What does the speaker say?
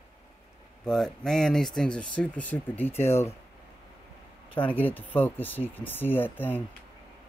But man, these things are super, super detailed. Trying to get it to focus so you can see that thing.